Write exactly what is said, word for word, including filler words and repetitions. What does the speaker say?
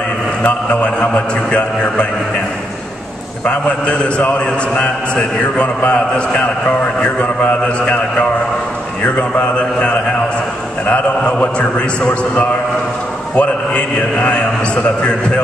Not knowing how much you've got in your bank account. If I went through this audience tonight and said, you're gonna buy this kind of car, and you're gonna buy this kind of car, and you're gonna buy that kind of house, and I don't know what your resources are, what an idiot I am to sit up here and tell